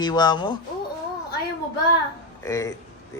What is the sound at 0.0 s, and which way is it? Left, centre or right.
Speech, centre.